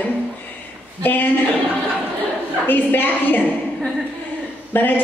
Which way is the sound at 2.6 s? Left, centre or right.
Left.